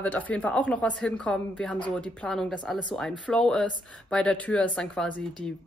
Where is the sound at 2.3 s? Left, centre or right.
Centre; by 4.9 s left.